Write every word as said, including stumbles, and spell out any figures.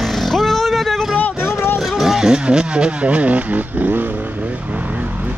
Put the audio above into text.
Kom igjen, Oliver, det går bra, det går bra, det går bra.